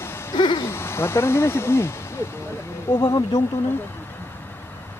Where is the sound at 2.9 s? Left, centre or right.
Left.